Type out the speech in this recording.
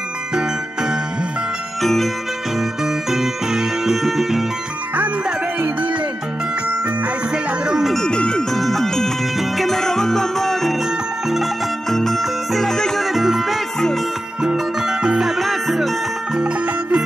Anda, ve y dile a ese ladrón que me robó tu amor. Será dueño de tus besos, tus abrazos, tus